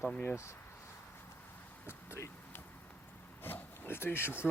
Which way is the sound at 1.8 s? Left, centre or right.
Left.